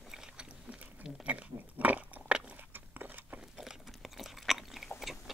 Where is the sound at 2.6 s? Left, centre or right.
Right.